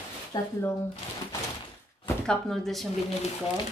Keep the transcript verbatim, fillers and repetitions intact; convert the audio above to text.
Tatlong cup noodles yung binili ko.